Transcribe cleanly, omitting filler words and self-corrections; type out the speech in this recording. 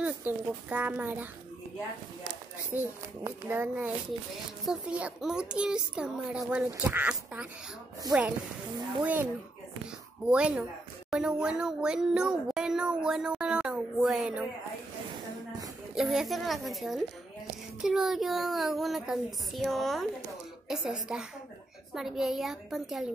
No tengo cámara. Sí, me van a decir: "Sofía, no tienes cámara". Bueno, ya está. Bueno, bueno, bueno, bueno, bueno, bueno, bueno, bueno, bueno, bueno. Les voy a hacer una canción. Si luego yo hago una canción, es esta. Marbella, ponte al.